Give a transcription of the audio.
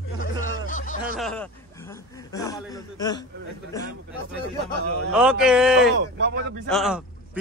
Oke. Oh, mau foto bisa.